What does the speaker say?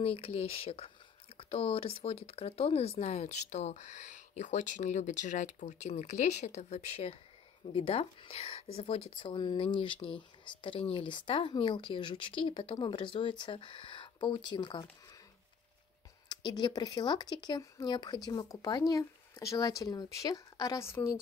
Клещик. Кто разводит кротоны, знают, что их очень любит жрать паутинный клещ. Это вообще беда. Заводится он на нижней стороне листа, мелкие жучки, и потом образуется паутинка. И для профилактики необходимо купание, желательно вообще раз в неделю.